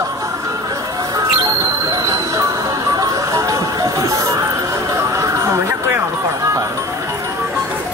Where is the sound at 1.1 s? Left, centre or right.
Right.